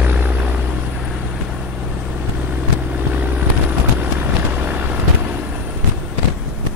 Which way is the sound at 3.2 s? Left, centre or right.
Right.